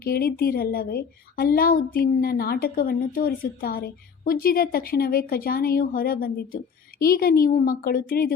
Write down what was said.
ಕೇಳಿದ್ದೀರಲ್ಲವೇ? ಅಲ್ಲಾವುದ್ದೀನನ ನಾಟಕವನ್ನು ತೋರಿಸುತ್ತಾರೆ. ಉಜ್ಜಿದ ತಕ್ಷಣವೇ ಖಜಾನೆಯು ಹೊರಬಂದಿತು. ಈಗ ನೀವು ಮಕ್ಕಳು ತಿಳಿದು.